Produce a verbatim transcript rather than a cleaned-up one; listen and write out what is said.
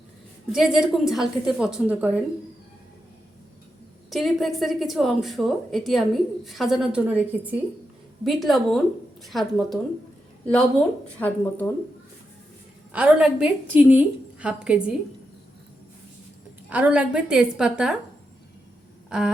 যে যেরকম ঝাল খেতে পছন্দ করেন। চিলি ফ্লেক্সের কিছু অংশ এটি আমি সাজানোর জন্য রেখেছি। বিট লবণ স্বাদ মতন, লবণ স্বাদ মতন। আরও লাগবে চিনি হাফ কেজি, আরও লাগবে তেজপাতা।